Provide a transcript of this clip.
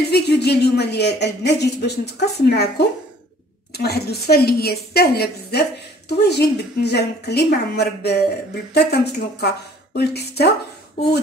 الفيديو ديال اليوم اللي البنات جيت باش نتقاسم معكم واحد الوصفة اللي هي سهلة بزاف، طويجين بالدنجال مقلي معمر بالبطاطا مسلوقة والكفته.